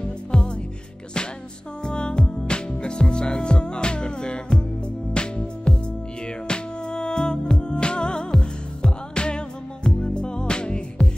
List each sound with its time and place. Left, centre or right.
0.3 s music: left
1.9 s music: left